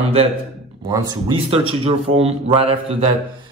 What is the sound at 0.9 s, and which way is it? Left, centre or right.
A man's voice, centre.